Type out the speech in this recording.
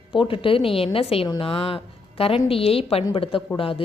போட்டுட்டு நீங்கள் என்ன செய்யணும்னா, கரண்டியை பயன்படுத்தக்கூடாது.